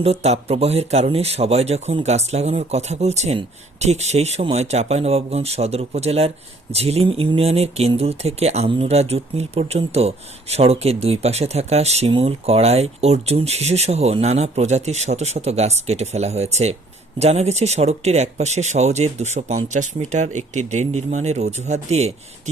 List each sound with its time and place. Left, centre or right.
0.0 s speech: right